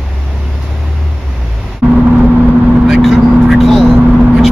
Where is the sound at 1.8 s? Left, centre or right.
Right.